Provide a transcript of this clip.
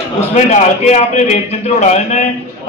उसमें डाल के आपने रेत के अंदर उड़ा लेना है।